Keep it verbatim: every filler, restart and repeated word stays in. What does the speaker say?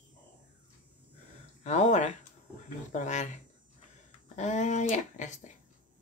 Ahora vamos a probar. Ah, ya, este.